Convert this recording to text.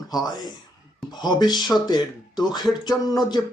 হয়। ভবিষ্যতের দুঃখের জন্য যে।